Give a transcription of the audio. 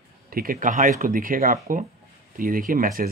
ठीक है, कहाँ इसको दिखेगा आपको, तो ये देखिए मैसेज।